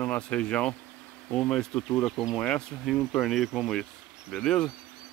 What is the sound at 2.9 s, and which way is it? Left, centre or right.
Speech, centre.